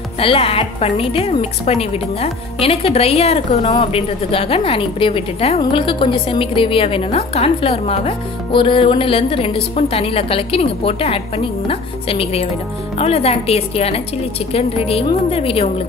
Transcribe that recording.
நல்லா ஆட் பண்ணிவிட்டு மிக்ஸ் பண்ணி விடுங்க. எனக்கு ட்ரையாக இருக்கணும் அப்படின்றதுக்காக நான் இப்படியே விட்டுட்டேன். உங்களுக்கு கொஞ்சம் செமி கிரேவியாக வேணும்னா கார்ன்ஃப்ளவர் மாவை ஒரு 1லேருந்து 2 ஸ்பூன் தண்ணியில் கலக்கி நீங்கள் போட்டு ஆட் பண்ணிங்கன்னா செமி கிரேவி வேணும். அவ்வளோதான், டேஸ்டியான chilli chicken ready. இந்த வீடியோ உங்களுக்கு